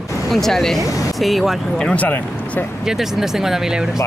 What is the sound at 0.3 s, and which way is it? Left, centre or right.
Speech, centre.